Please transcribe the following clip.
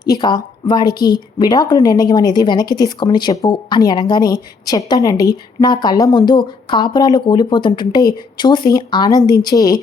ఇక వాడికి విడాకుల నిర్ణయం అనేది వెనక్కి తీసుకోమని చెప్పు అని అనగానే చెప్తానండి, నా కళ్ళ ముందు కాపురాలు కూలిపోతుంటుంటే చూసి ఆనందించే.